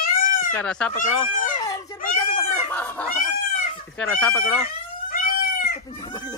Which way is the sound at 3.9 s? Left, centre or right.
Centre.